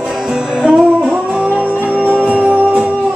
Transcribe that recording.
(no speech)